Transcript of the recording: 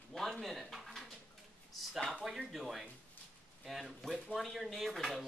1 minute. Stop what you're doing, and with one of your neighbors, I